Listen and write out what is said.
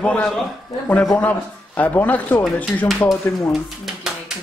Bona, unë e bona, a e bona këto, në që shumë thotë ti mua.